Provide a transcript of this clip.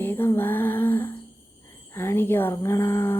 വേഗം വാ, ആണിക്ക് ഉറങ്ങണം.